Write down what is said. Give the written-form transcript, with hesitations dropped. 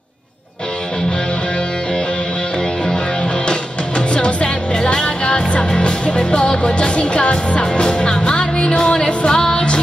Sono sempre la ragazza che per poco già si incazza. Amarmi non è facile.